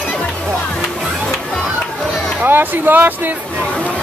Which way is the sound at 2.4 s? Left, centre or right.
Right.